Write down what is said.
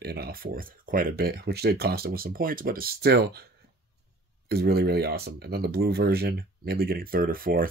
in fourth quite a bit, which did cost him with some points, but it still is really, really awesome. And then the blue version, mainly getting third or fourth.